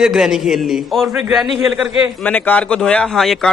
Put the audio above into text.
ये ग्रैनी खेल ली। और फिर ग्रैनी खेल करके मैंने कार को धोया। हाँ ये कार।